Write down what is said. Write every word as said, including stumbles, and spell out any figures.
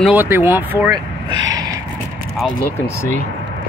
Know what they want for it. I'll look and see.